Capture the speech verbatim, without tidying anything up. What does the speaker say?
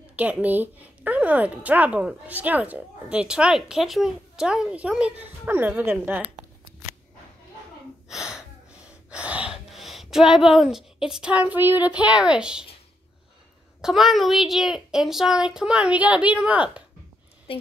Get me. I'm like a dry bone skeleton. If they try to catch me, die, kill me, I'm never gonna die. Dry Bones, it's time for you to perish. Come on, Luigi and Sonic. Come on, we gotta beat them up.